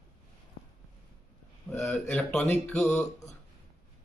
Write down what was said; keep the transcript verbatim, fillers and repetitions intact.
Electronic.